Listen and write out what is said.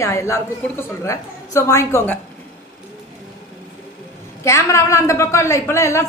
நான் எல்லாருக்கும் கொடுக்க சொல்றேன். ஸோ வாங்கிக்கோங்க. கேமராவெல்லாம் அந்த பக்கம் இல்லை, இப்பெல்லாம் எல்லாம்.